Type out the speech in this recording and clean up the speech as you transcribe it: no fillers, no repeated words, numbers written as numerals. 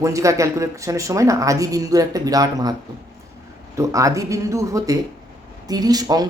পঞ্জিকা ক্যালকুলেশনের সময় না আদি বিন্দুর একটা বিরাট মাহাত্ম্য। তো আদি বিন্দু হতে 30 অংশ।